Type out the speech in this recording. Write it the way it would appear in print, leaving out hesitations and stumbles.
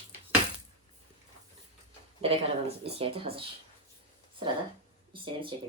Bebek arabamızın iskeleti hazır. Sırada istediğimiz şekilde.